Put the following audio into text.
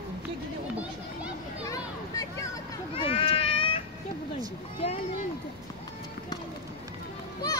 Gel gidelim o başa. Gel buradan gidelim. Gel buradan gidelim. Gel, gel.